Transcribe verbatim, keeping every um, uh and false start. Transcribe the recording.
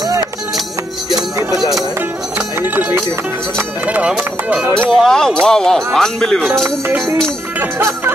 Gyandeep बजा रहा है। I need to meet him. Wow, wow, wow, unbelievable.